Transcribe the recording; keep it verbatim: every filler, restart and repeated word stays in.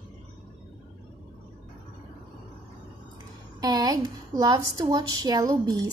Egg loves to watch yellow bees.